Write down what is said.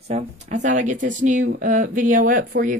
So I thought I'd get this new video up for you.